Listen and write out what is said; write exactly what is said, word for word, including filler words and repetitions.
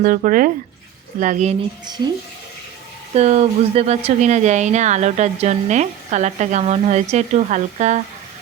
সুন্দর করে লাগিয়ে নিচ্ছি। তো বুঝতে পারছো কি না জানি না, আলোটার জন্যে কালারটা কেমন হয়েছে, একটু হালকা।